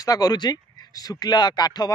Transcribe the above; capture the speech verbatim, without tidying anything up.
କରୁଛି ଶୁଖିଲା କାଠ।